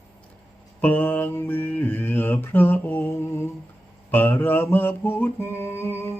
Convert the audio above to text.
ปางเมื่อพระองค์ปรมพุทธ